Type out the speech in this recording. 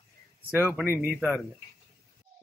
Save பண்ணி நீட்டாக இருங்க.